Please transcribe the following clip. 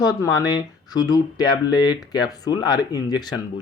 মানে শুধু tablet, capsule আর injection.